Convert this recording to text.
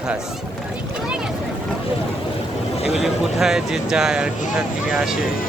জাহাজ। এগুলি কোথায় যে যায় আর কোথা থেকে আসে।